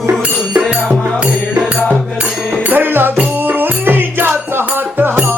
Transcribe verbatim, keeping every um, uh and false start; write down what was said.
गुरूंचे आम्हा वेड लागले. धरिला गुरूंनी ज्याचा हात हा.